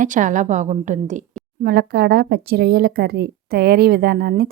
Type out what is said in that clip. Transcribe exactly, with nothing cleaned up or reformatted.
చాలా బాగుంటుంది. ములక్కాడ పచ్చి రొయ్యల కర్రీ తయారీ విధానాన్ని.